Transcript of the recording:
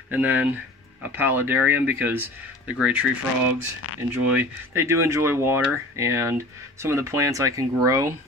And then a paludarium, because the gray tree frogs enjoy, they do enjoy water, and some of the plants I can grow.